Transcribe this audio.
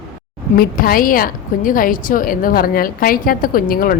മിഠായിയാ കുഞ്ഞ് കഴിച്ചോ എന്ന് പറഞ്ഞാൽ കഴിക്കാത്ത കുഞ്ഞുങ്ങളുണ്ട്.